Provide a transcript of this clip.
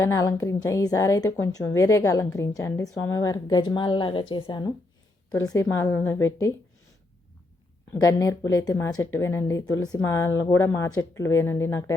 అలంకరించాను. ఈసారి అయితే కొంచెం వేరేగా అలంకరించాండి. స్వామివారికి గజమాలలాగా చేశాను. తులసి మాలలు పెట్టి, గన్నేరు పూలు అయితే మా చెట్టువేనండి, తులసి మాలలు కూడా మా చెట్లు వేనండి. నాకు.